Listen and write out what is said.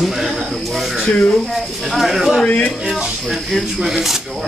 Two, three. An inch within the door.